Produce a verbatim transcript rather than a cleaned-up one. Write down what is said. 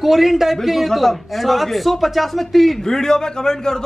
Korean type के ये तो सात सौ पचास में तीन। वीडियो में कमेंट कर दो।